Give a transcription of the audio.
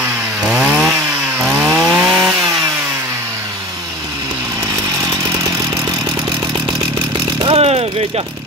À, ghê chưa.